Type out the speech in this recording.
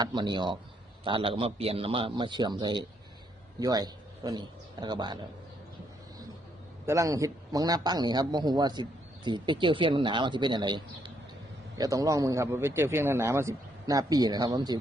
ดมันนี่ออกตัดแล้วก็มาเปลี่ยนแล้วมาเชื่อมใส่ ย่อยตัวนี้กากบาทครับ กำลังเฮ็ดมังหน้าปังนี่ครับบ่ฮู้ว่าสิไปเจอเฟี้ยงหนาๆมันสิเป็นจังได เดี๋ยวต้องลองมึงครับว่าไปเจอเฟี้ยงหนาๆมันสิหน้าปีนะครับมันสิ